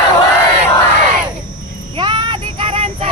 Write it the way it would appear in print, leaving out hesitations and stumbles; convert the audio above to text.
या अधिकाऱ्यांचा.